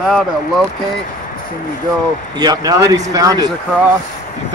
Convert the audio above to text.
How to locate? Can you go? Yep, now that he's found it. Across.